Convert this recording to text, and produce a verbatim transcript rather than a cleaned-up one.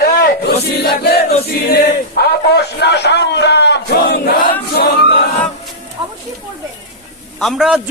রশি লাগলে রশি নে। আপোষ না সংগ্রাম। সংগ্রাম, সংগ্রাম। অবশ্যই করবেন। আমরা।